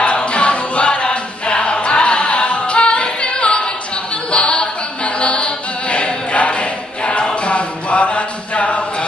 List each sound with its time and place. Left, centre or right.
0.0 s choir: left
4.3 s a capella: left